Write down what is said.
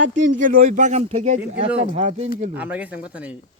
3 kilo ওই বাগান থেকে। 3 কিলো? হ্যাঁ, 3 কিলো। আমরা গেছিলাম কথা নেই।